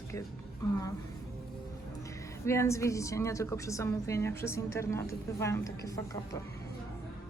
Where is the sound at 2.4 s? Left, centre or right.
Centre.